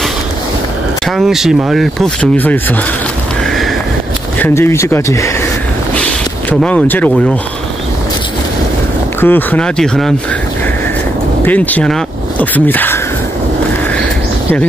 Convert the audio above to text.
장시마을 버스 정류소에서 현재 위치까지 조망은 제로고요. 그 흔하디 흔한 벤치 하나 없습니다. 예,